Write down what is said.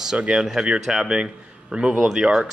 So again, heavier tabbing, removal of the arcs.